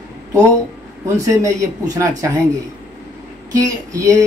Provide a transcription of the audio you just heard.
तो उनसे मैं ये पूछना चाहेंगे कि ये।